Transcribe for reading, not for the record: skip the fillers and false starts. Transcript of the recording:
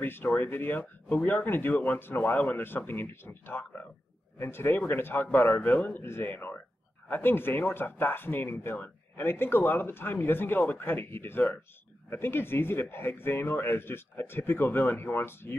Story video, but we are going to do it once in a while when there's something interesting to talk about. And today we're going to talk about our villain, Xehanort. I think Xehanort's a fascinating villain, and I think a lot of the time he doesn't get all the credit he deserves. I think it's easy to peg Xehanort as just a typical villain who wants to